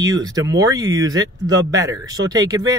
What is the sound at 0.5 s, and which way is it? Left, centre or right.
Speech, centre.